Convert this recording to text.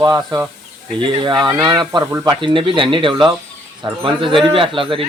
असं हे आणि प्रफुल्ल पाटीलने बी ध्यानी ठेवलं, सरपंच जरी बी असला तरी.